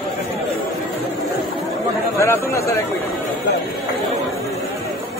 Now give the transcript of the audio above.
Sir আসুন না sir, এক মিনিট।